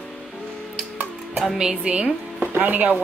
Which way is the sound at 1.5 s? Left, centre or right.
Centre.